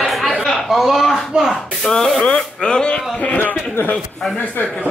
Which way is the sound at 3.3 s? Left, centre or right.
Left.